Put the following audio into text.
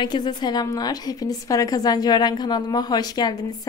Herkese selamlar. Hepiniz Para Kazancı Öğren kanalıma hoş geldiniz.